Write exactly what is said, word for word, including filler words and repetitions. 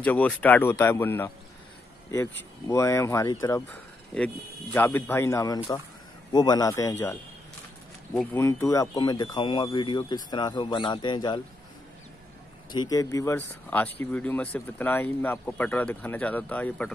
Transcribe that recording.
जब वो स्टार्ट होता है बुनना। एक वो है हमारी तरफ, एक जाबिद भाई नाम है उनका, वो बनाते हैं जाल। वो बुनते हुए आपको मैं दिखाऊंगा वीडियो किस तरह से वो बनाते हैं जाल। ठीक है व्यूअर्स, आज की वीडियो में सिर्फ इतना ही। मैं आपको पटरा दिखाना चाहता था। ये पटरा।